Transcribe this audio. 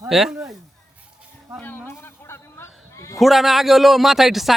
হ্যাঁ, খুঁড়া না, আগে হলো মাথায়।